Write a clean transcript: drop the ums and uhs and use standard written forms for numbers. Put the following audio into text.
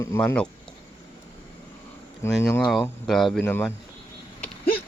Manok. Tingnan nyo nga oh, grabe naman.